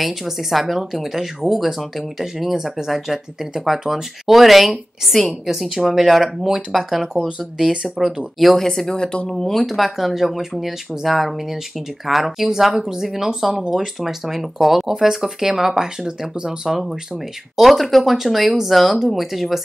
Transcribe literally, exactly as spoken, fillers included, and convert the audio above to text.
Vocês sabem, eu não tenho muitas rugas, não tenho muitas linhas, apesar de já ter trinta e quatro anos. Porém, sim, eu senti uma melhora muito bacana com o uso desse produto. E eu recebi um retorno muito bacana de algumas meninas que usaram, meninas que indicaram, que usavam inclusive não só no rosto, mas também no colo. Confesso que eu fiquei a maior parte do tempo usando só no rosto mesmo. Outro que eu continuei usando, muitas de vocês